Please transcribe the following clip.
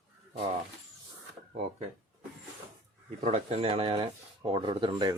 ആ, ഓക്കെ. ഈ പ്രൊഡക്റ്റ് തന്നെയാണ് ഞാൻ ഓർഡർ എടുത്തിട്ടുണ്ടായിരുന്നത്.